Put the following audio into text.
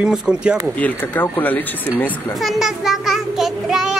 Fuimos con Tiago y el cacao con la leche se mezclan. Son las vacas que trae.